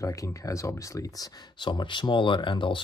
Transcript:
Tracking, as obviously it's so much smaller, and also